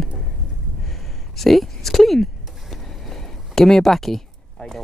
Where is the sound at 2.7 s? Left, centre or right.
Centre.